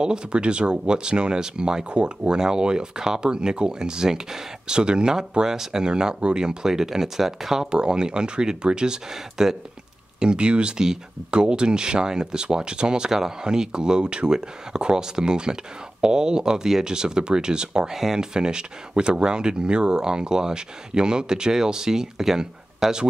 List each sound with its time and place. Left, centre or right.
0.0 s speech: right
7.7 s speech: right
10.2 s speech: right